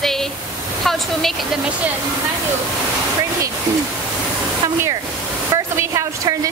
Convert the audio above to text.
See how to make the machine manual printing. Come here. First, we have to turn this.